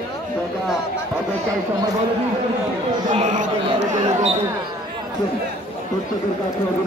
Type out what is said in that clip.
দেখা অপেক্ষার সময় বলে প্রত্যেকের কাছে।